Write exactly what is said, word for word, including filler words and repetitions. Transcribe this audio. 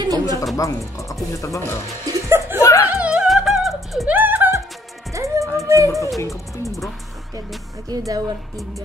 Kamu bisa terbang? Aku bisa terbang nggak? Hancur berkeping-keping, bro. Oke deh, oke udah war tiga.